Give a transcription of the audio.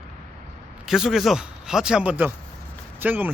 계속해서 하체 한 번 더 점검을.